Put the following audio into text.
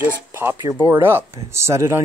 Just pop your board up, set it on